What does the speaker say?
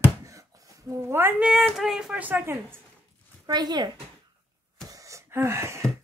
1 minute and 24 seconds. Right here.